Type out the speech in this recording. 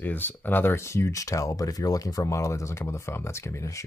is another huge tell, but if you're looking for a model that doesn't come with a foam, that's gonna be an issue.